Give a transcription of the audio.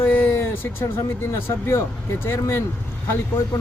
એ શિક્ષણ સમિતિના સભ્યો કે ચેરમેન ખાલી કોઈ પણ.